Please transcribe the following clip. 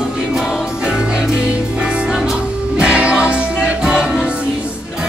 Trde mi usnama, nemoć ne podnosi.